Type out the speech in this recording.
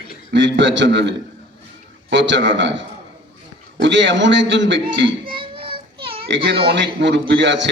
নির্বাচনের প্রচারণায়। উনি এমন একজন ব্যক্তি, এখানে অনেক মুরব্বীরা আছে।